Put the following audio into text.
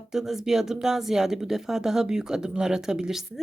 Attığınız bir adımdan ziyade bu defa daha büyük adımlar atabilirsiniz.